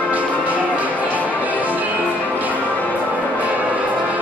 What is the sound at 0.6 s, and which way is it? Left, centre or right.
Music, right.